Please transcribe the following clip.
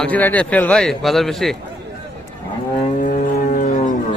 মাংসের idea fail ভাই, বাজার বেশি।